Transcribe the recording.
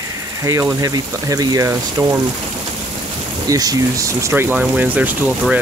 Hail and heavy storm issues and straight line winds, they're still a threat.